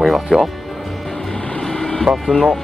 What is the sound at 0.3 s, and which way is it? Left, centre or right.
Speech, right.